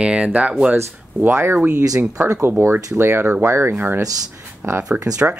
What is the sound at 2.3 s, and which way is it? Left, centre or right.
Speech, right.